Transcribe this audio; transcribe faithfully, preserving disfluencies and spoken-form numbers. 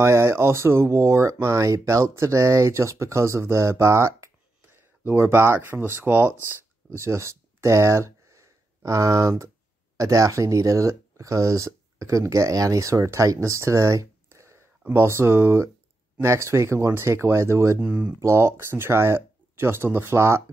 I also wore my belt today just because of the back, lower back from the squats. It was just dead, and I definitely needed it because I couldn't get any sort of tightness today. I'm also, next week I'm gonna take away the wooden blocks and try it just on the flat.